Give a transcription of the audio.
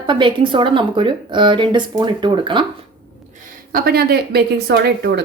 അപ്പോൾ baking soda നമുക്കൊരു 2 spoon ഇട്ട് കൊടുക്കണം. അപ്പോൾ ഞാൻ ബേക്കിംഗ് സോഡ ഇട്ട് കൊടുക്കാം.